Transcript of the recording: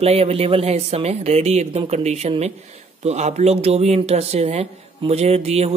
Available है इस समय, रेडी एकदम कंडीशन में। तो आप लोग जो भी इंटरेस्टेड हैं मुझे दिए हुए।